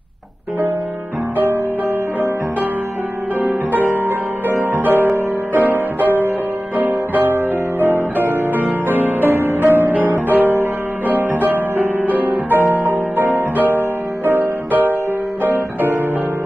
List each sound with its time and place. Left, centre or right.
3.4 s music: right
9.3 s music: right